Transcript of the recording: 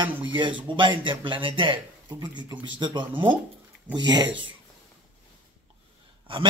Anu mu Yezu, bu ba interplanétaire, tutu tuditumbisha tetu anu mu Yezu. Amen.